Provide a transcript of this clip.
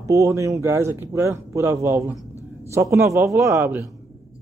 Nenhum gás aqui por a válvula. Só quando a válvula abre.